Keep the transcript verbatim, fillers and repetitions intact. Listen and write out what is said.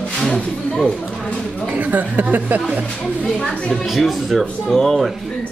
Mm. Oh. The juices are flowing.